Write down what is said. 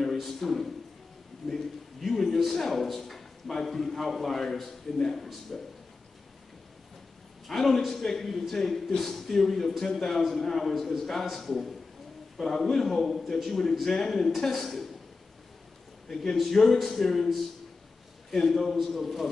Student. You and yourselves might be outliers in that respect. I don't expect you to take this theory of 10,000 hours as gospel, but I would hope that you would examine and test it against your experience and those of others.